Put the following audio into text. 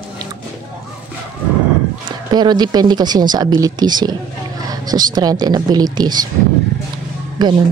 Pero depende kasi yan sa abilities eh. Sa strength and abilities. Ganun.